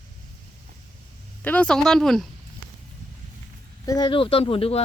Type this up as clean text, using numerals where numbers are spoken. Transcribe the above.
ไปเบิ่งสองต้นพุ่น ไปถ่ายรูปต้นพุ่นดีกว่า